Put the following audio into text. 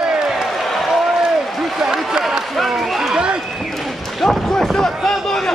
Ruce, ruce pracujou. Teď!